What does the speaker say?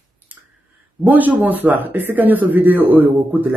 Bonjour, bonsoir. Esika nyonso video oyo okokutela.